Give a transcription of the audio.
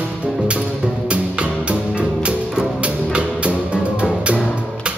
(no speech)